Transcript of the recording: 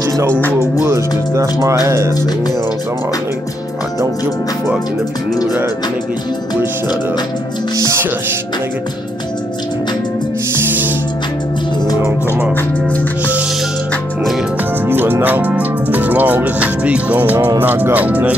You know who it was, cause that's my ass. And you know what I'm talking about, nigga? I don't give a fuck. And if you knew that, nigga, you would shut up. Shush, nigga. Shh. You know what I'm talking about? Shh, nigga. You would know. As long as this beat go on, I go, nigga.